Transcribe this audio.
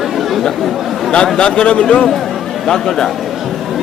দাঁত কটা মিন্টু? দাঁত কটা?